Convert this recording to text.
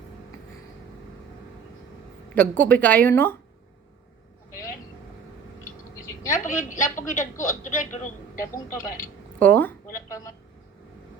Dagko ba kaayo, no? Napagod dagko adto dai pero dabong pa ba? Oh? Wala pa.